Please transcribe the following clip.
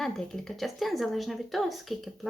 На декілька частин, залежно від того, скільки.